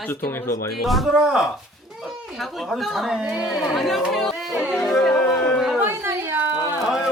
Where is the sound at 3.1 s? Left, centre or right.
Centre.